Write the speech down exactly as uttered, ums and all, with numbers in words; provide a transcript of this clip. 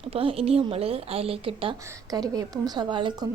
അപ്പോൾ ഇനി നമ്മൾ അതിലേക്കിട്ട കറിവേപ്പും സവാളയൊക്കെ.